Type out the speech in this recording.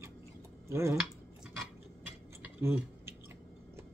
Ayan.